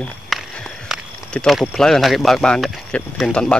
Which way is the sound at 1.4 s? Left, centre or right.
Left.